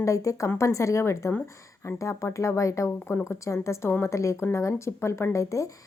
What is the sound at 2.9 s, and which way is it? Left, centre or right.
Speech, left.